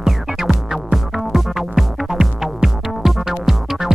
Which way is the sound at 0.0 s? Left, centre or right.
Centre.